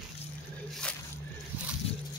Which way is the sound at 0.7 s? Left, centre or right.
Centre.